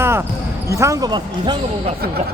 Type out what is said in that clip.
이상한 거 본 것 같습니다.